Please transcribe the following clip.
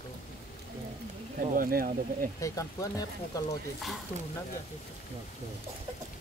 Thầy đuổi này ở đâu vậy? Thầy cần bữa nay phụ cả lò chỉ tu nó vậy.